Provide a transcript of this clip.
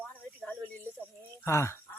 வேட்டி கால் வலி இல்லை சாமி. ஆ.